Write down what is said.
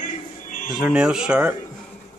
Is her nails sharp?